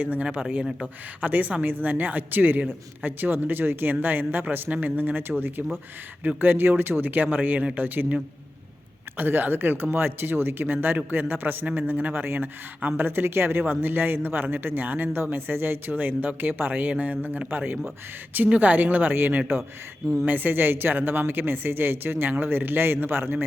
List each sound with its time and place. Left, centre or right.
0.0 s a man's voice: right
19.1 s speech: right
20.2 s speech: right